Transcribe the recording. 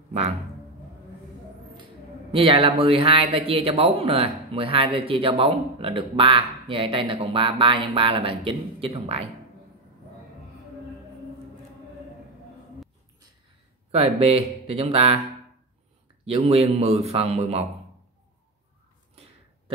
Bằng. Như vậy là 12 ta chia cho 4 nè, 12 ta chia cho 4 là được 3. Như vậy đây là còn 3, 3 nhân 3 là bằng 9, 9 phần 7. Cái B thì chúng ta giữ nguyên 10 phần 11.